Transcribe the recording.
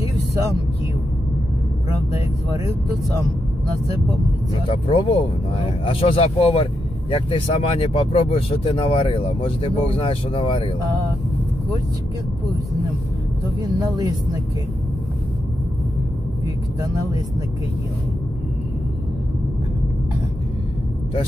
Сів сам їв. Правда, як зварив, то сам насипав. Ну та пробував? Ну, а що за повар, як ти сама не попробуєш, що ти наварила? Може, ти Бог знає, що наварила. А Костик як був з ним, то він налисники пік та налисники їв. Та.